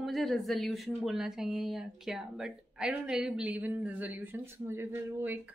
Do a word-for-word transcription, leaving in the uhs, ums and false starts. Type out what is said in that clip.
मुझे रेजोल्यूशन बोलना चाहिए या क्या, but I don't really believe in resolutions. मुझे फिर वो एक।